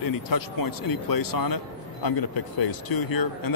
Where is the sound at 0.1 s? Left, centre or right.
Left.